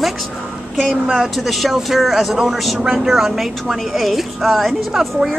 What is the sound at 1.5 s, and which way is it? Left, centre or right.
A woman's voice, centre.